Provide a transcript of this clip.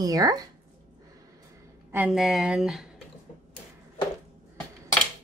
Here. And then